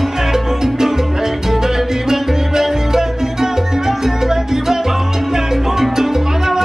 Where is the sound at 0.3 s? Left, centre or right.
Centre.